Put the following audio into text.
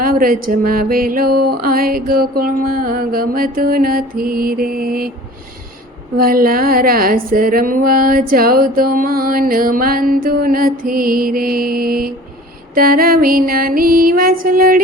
વ્રજમાં વેલો આય, ગોકુળમાં ગમતું નથી રે. વાલા રાસ રમવા જાવ તો મન માનતું નથી રે. તારા વિનાની વાસલડી.